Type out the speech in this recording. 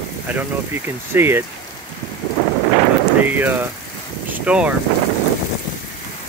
I don't know if you can see it, but the storm.